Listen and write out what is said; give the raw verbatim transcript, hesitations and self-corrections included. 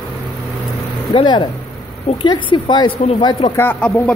Galera, o que é que se faz quando vai trocar a bomba?